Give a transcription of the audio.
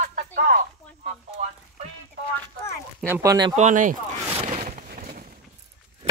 អ្នកពាន់អ្នកពាន់អី។